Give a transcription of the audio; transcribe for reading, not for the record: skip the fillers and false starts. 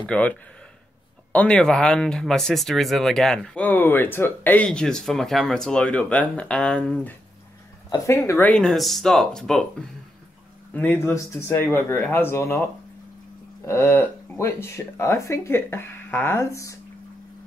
Good. On the other hand, my sister is ill again. Whoa, it took ages for my camera to load up then, and I think the rain has stopped, but needless to say whether it has or not. Which I think it has.